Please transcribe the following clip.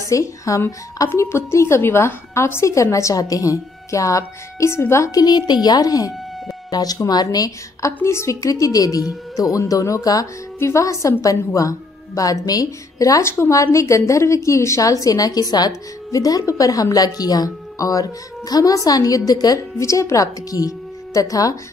से हम अपनी पुत्री का विवाह आपसे करना चाहते हैं, क्या आप इस विवाह के लिए तैयार हैं? राजकुमार ने अपनी स्वीकृति दे दी तो उन दोनों का विवाह संपन्न हुआ। बाद में राजकुमार ने गंधर्व की विशाल सेना के साथ विदर्भ पर हमला किया और घमासान युद्ध कर विजय प्राप्त की तथा।